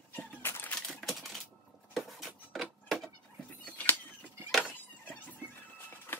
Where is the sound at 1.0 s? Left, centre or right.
Centre.